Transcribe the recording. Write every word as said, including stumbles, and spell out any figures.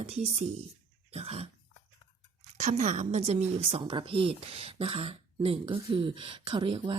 ที่ สี่ นะคะ คำถามมันจะมีอยู่ สอง ประเภทนะคะหนึ่งก็คือเขาเรียกว่า